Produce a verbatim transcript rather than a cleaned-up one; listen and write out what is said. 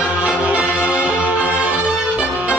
(no speech)